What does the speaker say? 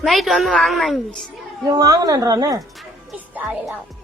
Night வந்து வாங்கினாங்க miss. இவன் வாங்கினன்றானே.